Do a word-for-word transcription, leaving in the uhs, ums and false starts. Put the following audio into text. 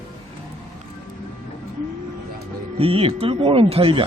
이게 끌고 오는 타입이.